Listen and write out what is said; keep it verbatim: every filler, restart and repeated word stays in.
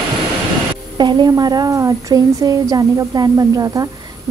पहले हमारा ट्रेन से जाने का प्लान बन रहा था।